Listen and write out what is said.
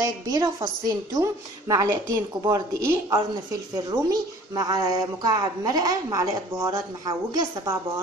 كبيرة، فصين توم، معلقتين كبار دقيق، قرن فلفل رومي، مع مكعب مرقه، معلقه بهارات محوجه، 7 بهارات.